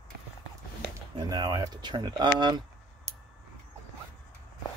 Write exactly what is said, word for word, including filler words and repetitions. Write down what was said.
And now I have to turn it on.